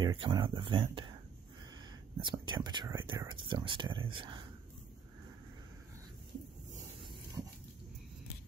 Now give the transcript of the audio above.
Air coming out the vent. That's my temperature right there where the thermostat is.